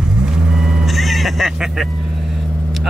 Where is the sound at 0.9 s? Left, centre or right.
Centre.